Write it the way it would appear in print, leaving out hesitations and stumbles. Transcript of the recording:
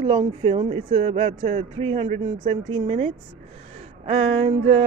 Long film. It's about 317 minutes, and.